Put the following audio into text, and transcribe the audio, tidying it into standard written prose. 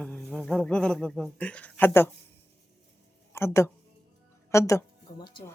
হাত দাও, হাত দাও, হাত দাও। ঘুমাচ্ছে।